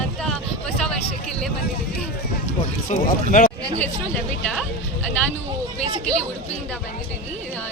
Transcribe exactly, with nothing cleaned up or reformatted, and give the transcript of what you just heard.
ಅಂತ ಹೊಸ ವರ್ಷಕ್ಕೆ ಇಲ್ಲೇ ಬಂದಿದ್ದೀವಿ. Okay, so madam. ನನ್ನ ಹೆಸರು ಲೆವಿಟಾ. ನಾನು ಬೇಸಿಕಲಿ ಉಡುಪಿಯಿಂದ ಬಂದಿದ್ದೀನಿ.